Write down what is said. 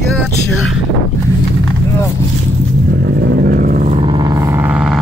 Gotcha. Oh.